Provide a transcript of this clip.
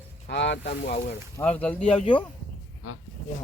હા, તાન હું આવું હેડો. હા, જલ્દી આવજો. હા.